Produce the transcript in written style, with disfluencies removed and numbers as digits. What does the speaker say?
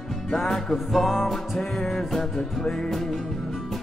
Like a farmer tears at the clay.